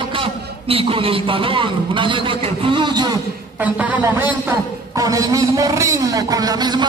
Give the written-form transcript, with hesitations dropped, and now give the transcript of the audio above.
Ni con el talón, una yegua que fluye en todo momento, con el mismo ritmo, con la misma.